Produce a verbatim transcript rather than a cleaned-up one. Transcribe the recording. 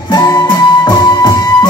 (no speech)